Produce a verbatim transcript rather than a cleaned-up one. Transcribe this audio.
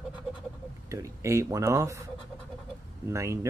thirty-eight, one off. nine.